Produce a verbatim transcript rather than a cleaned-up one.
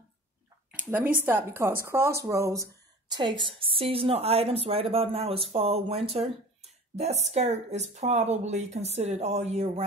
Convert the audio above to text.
Let me stop because Crossroads takes seasonal items. Right about now is fall, winter. That skirt is probably considered all year round.